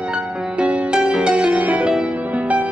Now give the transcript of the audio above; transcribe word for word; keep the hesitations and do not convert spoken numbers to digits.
(no speech)